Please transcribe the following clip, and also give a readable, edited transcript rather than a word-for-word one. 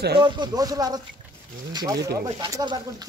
వరకు దోషులు అరెస్ట్. సంతకాలు పెట్టుకుంటే.